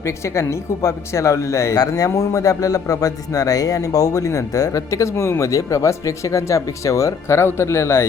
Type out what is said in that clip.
प्रेक्षकांनी खूप अपेक्षा लावलेल्या आहेत, कारण या मूवीमध्ये आपल्याला प्रभास दिसणार आहे आणि बाहुबली नंतर प्रत्येकच मूवीमध्ये प्रभास प्रेक्षकांच्या अपेक्षावर खरा उतरलेला आहे.